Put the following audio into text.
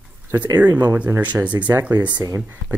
So its area moment of inertia is exactly the same, but